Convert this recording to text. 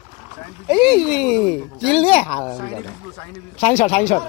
এই রে চিল রে, shine shot, shine shot.